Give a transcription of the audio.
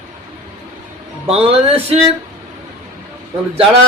বাংলাদেশের মানে যারা